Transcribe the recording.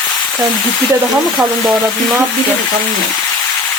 Sen gitgide daha mı kalın doğradın? Ne yaptın? Biri kalın oldu.